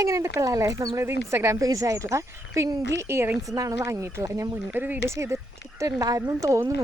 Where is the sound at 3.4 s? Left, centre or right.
Right.